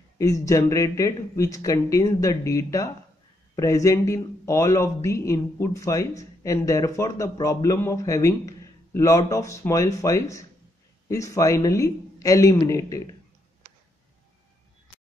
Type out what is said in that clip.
is generated which contains the data present in all of the input files, and therefore the problem of having lot of small files is finally eliminated.